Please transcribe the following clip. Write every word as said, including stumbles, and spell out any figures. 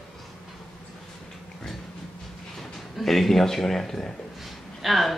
Right. Anything else you want to add to that? Um,